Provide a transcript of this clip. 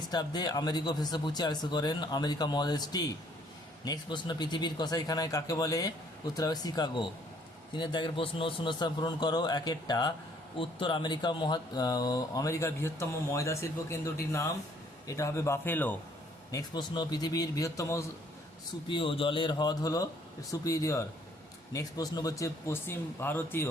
খ্রিস্টাব্দে Amerigo Vespucci আবিষ্কার করেন আমেরিকা মহাদেশটি। নেক্সট প্রশ্ন, পৃথিবীর কসাইখানায় কাকে বলে? উত্তর হবে শিকাগো। তিনের দাগের প্রশ্ন, শূন্যস্থান পূরণ করো। একেরটা, উত্তর আমেরিকার বৃহত্তম ময়দা শিল্প কেন্দ্রটির নাম? এটা হবে বাফেলো। নেক্সট প্রশ্ন, পৃথিবীর বৃহত্তম সুপেয় জলের হ্রদ হলো সুপিরিয়র। নেক্সট প্রশ্ন হচ্ছে পশ্চিম ভারতীয়।